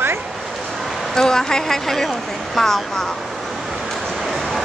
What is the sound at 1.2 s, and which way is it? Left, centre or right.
Speech, centre.